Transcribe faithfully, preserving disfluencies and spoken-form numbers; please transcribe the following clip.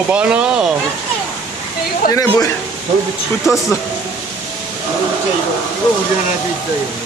많아. 얘네 뭐야? 돌부치. 붙었어. 돌부치 이거 이거 우리나라도 있어요.